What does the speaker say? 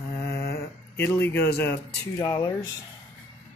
Italy goes up $2.